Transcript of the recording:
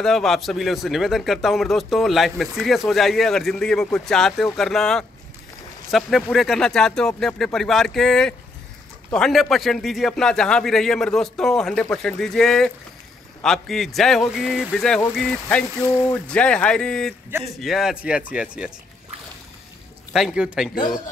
यादव आप सभी लोगों से निवेदन करता हूं मेरे दोस्तों, लाइफ में सीरियस हो जाइए। अगर ज़िंदगी में कुछ चाहते हो करना, सपने पूरे करना चाहते हो अपने अपने परिवार के, तो 100% दीजिए अपना, जहां भी रहिए मेरे दोस्तों 100% दीजिए, आपकी जय होगी, विजय होगी। Thank you, जय Highrich. Yes yes yes yes, thank you, thank you.